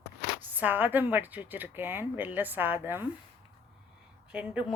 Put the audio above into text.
சாதம் வடித்து வச்சுருக்கேன், வெள்ளை சாதம். ரெண்டு.